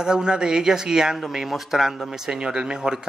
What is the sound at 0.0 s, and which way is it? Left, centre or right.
Speech, centre.